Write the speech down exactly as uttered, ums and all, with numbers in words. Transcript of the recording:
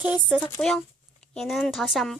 케이스 샀고요. 얘는 다시 한번.